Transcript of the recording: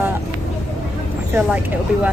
I feel like it'll be worth